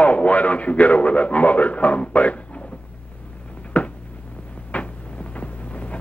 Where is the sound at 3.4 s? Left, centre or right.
Left.